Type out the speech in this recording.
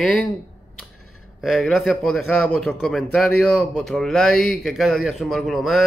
Gracias por dejar vuestros comentarios, vuestros likes, que cada día somos alguno más.